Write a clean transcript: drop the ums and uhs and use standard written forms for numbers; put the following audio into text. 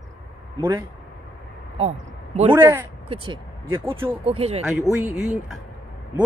모래? 모래. 꼭, 그치. 이제 고추. 꼭 해줘야 돼. 아니, 오이.